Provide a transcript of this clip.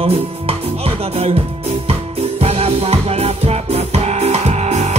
Ohi. Lauletaan tää yhdessä.